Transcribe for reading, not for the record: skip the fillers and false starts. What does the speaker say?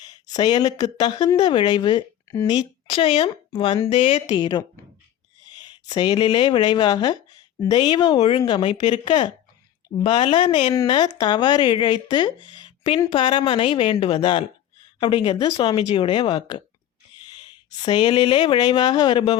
செயலுக்கு தகுந்த விளைவு நிச்சயம் வந்தே தீரும். செயலிலே விளைவாக தெய்வ ஒழுங்கமைப்பிருக்க பலன் என்ன தவறிழைத்து பின் பரமனை வேண்டுவதால் அப்படிங்கிறது சுவாமிஜியுடைய வாக்கு. செயலிலே விளைவாக வருபவன்.